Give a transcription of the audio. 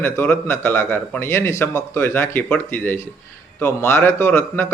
ને તો રત્ન કલાકાર, પણ એની ચમક તોય ઝાંખી પડતી જાય છે. તો મારે તો રત્ન.